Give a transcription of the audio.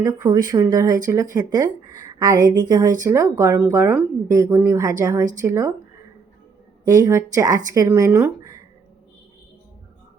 খুবই সুন্দর হয়েছিল খেতে। আর এদিকে হয়েছিল গরম গরম বেগুনি ভাজা হয়েছিল। এই হচ্ছে আজকের মেনু।